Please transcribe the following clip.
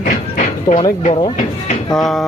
তো অনেক বড়।